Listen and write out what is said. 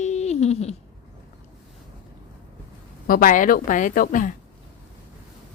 บ่ไปแล้วลูกไปได้ตกนะ